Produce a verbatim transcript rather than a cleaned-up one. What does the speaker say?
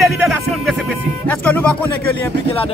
Liberasyon prese prese. Èske nou pa konnen ke li enplike ladan?